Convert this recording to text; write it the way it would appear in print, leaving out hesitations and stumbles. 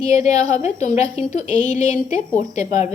দিয়ে দেওয়া হবে, তোমরা কিন্তু এই লেন্থে পড়তে পারবে।